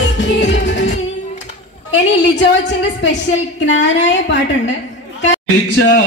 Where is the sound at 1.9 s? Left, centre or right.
Left.